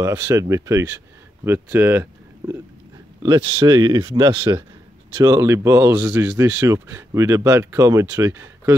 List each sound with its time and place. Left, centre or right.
0.0 s speech: centre